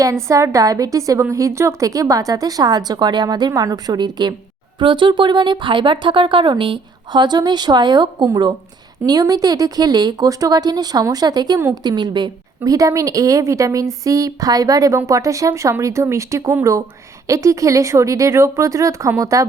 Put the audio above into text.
Cancer, diabetes এবং হৃদরোগ থেকে বাঁচাতে সাহায্য করে আমাদের মানব শরীরকে। প্রচুর পরিমাণে ফাইবার থাকার কারণে হজমে সহায়ক কুমড়ো। নিয়মিত এটি খেলে কোষ্ঠকাঠিন্যের সমস্যা থেকে মুক্তি মিলবে। Vitamin A, vitamin C, fibre এবং পটাশিয়াম সমৃদ্ধ মিষ্টি কুমড়ো এটি খেলে শরীরের রোগ প্রতিরোধ ক্ষমতা।